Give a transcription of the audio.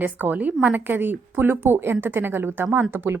పిండేసుకోవాలి. మనకి అది పులుపు ఎంత తినగలుగుతామో అంత పులుపు.